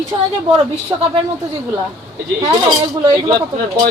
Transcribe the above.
পিছনে যে বড় বিশ্বকাপের মতো যেগুলা, হ্যাঁ, এগুলো কত?